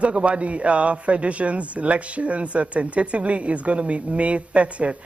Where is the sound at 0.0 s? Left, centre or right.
Right.